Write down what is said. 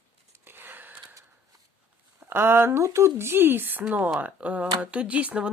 Ну, тут дійсно.